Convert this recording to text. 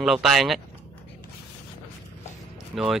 Lau tan ấy. Rồi.